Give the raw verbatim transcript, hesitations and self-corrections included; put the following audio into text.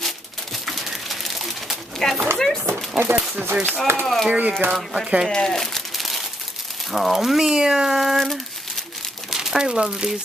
Got scissors? I got scissors. Oh, there you go. Okay. It. Oh, man. I love these.